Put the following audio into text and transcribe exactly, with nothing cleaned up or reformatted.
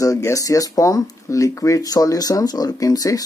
The gaseous form, liquid solutions, or you can say.